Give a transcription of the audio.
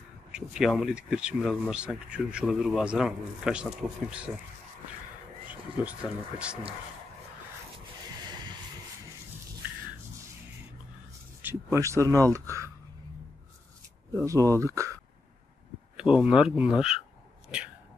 Çok yağmur yedikleri için biraz bunlar sanki çürümüş olabilir bazıları ama birkaç tane toplayayım size. Şöyle göstermek açısından. Çift başlarını aldık. Biraz ovaladık. Tohumlar bunlar.